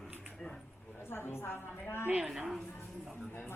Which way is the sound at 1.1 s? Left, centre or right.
Left.